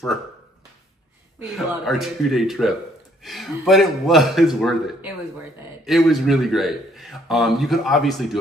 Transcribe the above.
For our 2-day trip. But it was worth it. It was worth it. It was really great. You could obviously do